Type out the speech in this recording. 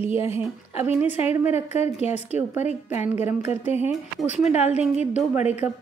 लिया है। अब इन्हें साइड में रखकर गैस के ऊपर एक पैन गरम करते हैं। उसमें डाल देंगे 2 बड़े कप।